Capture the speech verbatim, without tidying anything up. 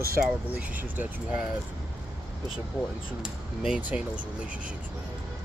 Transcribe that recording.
Solid relationships that you have, it's important to maintain those relationships, man.